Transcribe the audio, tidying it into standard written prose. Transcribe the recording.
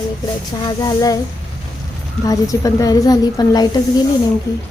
इकडे चहा झालाय, भाजीची पण तयारी झाली, पण लाईटच गेली नेमकी.